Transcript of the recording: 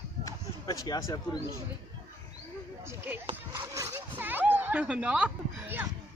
Počkej, já se půjdu níž. Říkej. No.